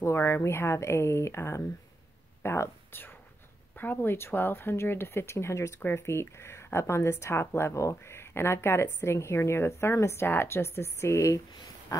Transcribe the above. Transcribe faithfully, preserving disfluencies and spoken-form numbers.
Floor, and we have a um, about probably twelve hundred to fifteen hundred square feet up on this top level. And I've got it sitting here near the thermostat just to see.